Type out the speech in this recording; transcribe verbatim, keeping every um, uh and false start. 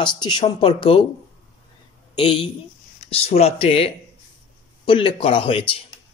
শাস্তি সম্পর্কেও এই সূরাতে উল্লেখ করা হয়েছে।